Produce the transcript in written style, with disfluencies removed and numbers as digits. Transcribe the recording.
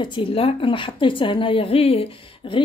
الله. أنا حطيتها هنايا غير.